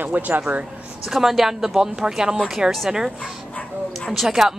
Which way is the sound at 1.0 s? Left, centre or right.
Centre.